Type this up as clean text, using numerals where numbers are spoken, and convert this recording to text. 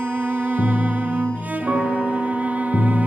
(no speech)